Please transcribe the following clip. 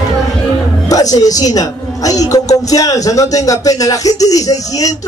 Pase, vecina, ahí con confianza, no tenga pena. La gente dice, si entro.